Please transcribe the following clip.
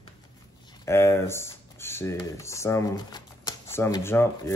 As shit, some jump, you